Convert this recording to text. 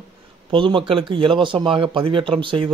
பொதுமக்களுக்கு இலவசமாக பதிவேற்றம் செய்து.